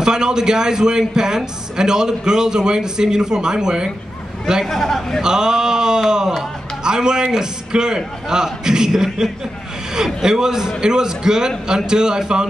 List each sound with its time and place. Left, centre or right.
0.0 s a man's voice: right
4.6 s speech: centre
5.2 s a man's voice: right